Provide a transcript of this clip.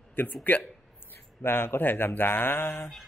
tiền phụ kiện và có thể giảm giá.